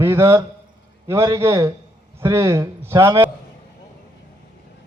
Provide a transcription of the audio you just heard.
ಬೀದರ್ ಇವರಿಗೆ ಶ್ರೀ ಶ್ಯಾಮೇ.